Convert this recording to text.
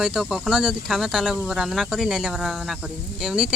হয়তো কখনো যদি থামে তাহলে রান্না করি, নাইলে আমরা রান্না করি না। এমনিতে।